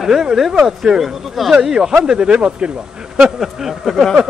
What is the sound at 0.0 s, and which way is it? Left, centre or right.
Speech, centre.